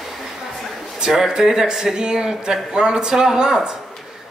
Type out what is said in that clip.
Jo, jak tady tak sedím, tak mám docela hlad.